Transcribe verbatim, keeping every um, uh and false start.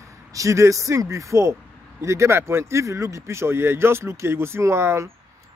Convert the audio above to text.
She dey sing before. You dey get my point? If you look the picture here, just look here, you go see one.